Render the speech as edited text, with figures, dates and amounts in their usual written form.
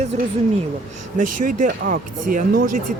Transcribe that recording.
Зрозуміло, на що йде акція, ножиці.